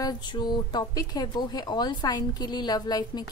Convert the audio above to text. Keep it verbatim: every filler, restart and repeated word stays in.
जो टॉपिक है वो है ऑल साइन के लिए लव लाइफ में।